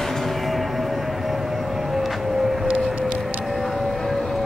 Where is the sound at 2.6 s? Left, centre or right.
Right.